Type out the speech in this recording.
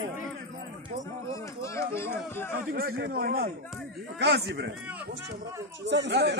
Ajde, digo se ovaj mali. Gazi bre! Sad.